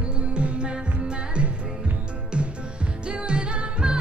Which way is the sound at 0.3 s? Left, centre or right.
Right.